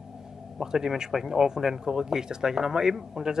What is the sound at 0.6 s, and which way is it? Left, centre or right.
Speech, centre.